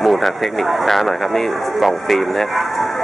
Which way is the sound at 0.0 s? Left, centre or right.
Centre.